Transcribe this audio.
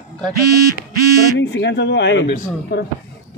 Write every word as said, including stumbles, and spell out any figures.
काय काय? परमवीर सिंगांचा जो आहे परत.